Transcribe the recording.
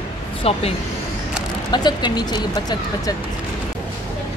Shopping, बचत करनी चाहिए, बचत बचत।